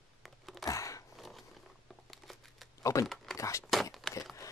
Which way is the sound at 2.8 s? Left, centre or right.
Left.